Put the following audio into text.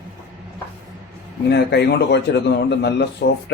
ഇങ്ങനെ കൈ കൊണ്ട് കുഴച്ചെടുക്കുന്നതുകൊണ്ട് നല്ല സോഫ്റ്റ്.